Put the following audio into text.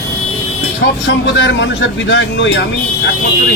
সব সম্প্রদায়ের মানুষের বিধায়ক নই, আমি একমাত্র।